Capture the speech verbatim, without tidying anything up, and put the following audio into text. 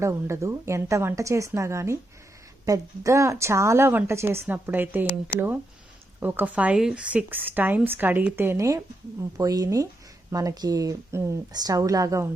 ఉండదు. ఎంత వంట చేసినా కానీ, పెద్ద చాలా వంట చేసినప్పుడైతే ఇంట్లో ఒక five six times కడిగితేనే పొయ్యిని మనకి స్టవ్ లాగా.